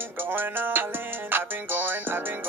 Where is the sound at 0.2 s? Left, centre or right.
Right.